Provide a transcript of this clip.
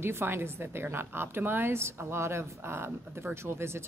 Do find is that they are not optimized. A lot of the virtual visits